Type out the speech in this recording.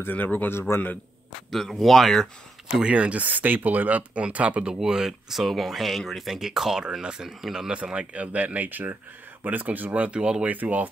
And then we're going to just run the wire through here and just staple it up on top of the wood so it won't hang or anything, get caught or nothing, you know, nothing like of that nature. But it's going to just run through all the way through all